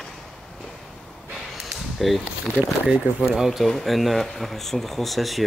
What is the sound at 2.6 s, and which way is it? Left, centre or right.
Speech, right.